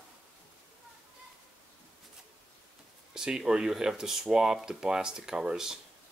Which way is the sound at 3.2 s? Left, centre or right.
Centre.